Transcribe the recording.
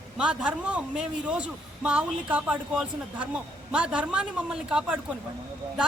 మా ధర్మం, మేము ఈరోజు మా ఆవుల్ని కాపాడుకోవాల్సిన ధర్మం, మా ధర్మాన్ని మమ్మల్ని కాపాడుకొని.